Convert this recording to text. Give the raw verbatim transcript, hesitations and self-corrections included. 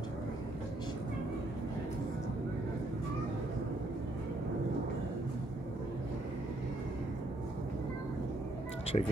Check.